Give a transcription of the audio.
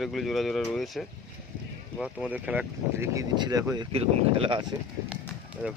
এগুলো জোড়া জোড়া রয়েছে। বা তোমাদের খেলা দেখিয়ে দিচ্ছি, দেখো কীরকম খেলা আছে। দেখো।